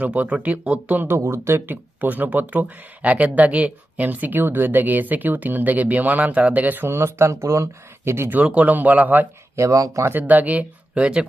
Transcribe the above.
প্রশ্নপত্রটি অত্যন্ত গুরুত্ব একটি প্রশ্নপত্র। একের দাগে এমসিকিউ, দুয়ের দাগে এসএকিউ, তিনের দাগে বেমানান, চারের দাগে শূন্যস্থান পূরণ, যেটি জোর কলম বলা হয়, এবং পাঁচের দাগে রয়েছে।